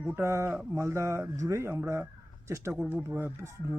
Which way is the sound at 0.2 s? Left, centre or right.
Right.